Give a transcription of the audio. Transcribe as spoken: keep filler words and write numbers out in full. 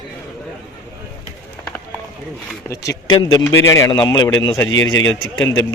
ഇത് ചിക്കൻ ദം ബിരിയാണിയാണ് നമ്മളിവിടെ ഇന്ന് സജ്ജീകരിച്ചിരിക്കുന്നത്. ചിക്കൻ ദം.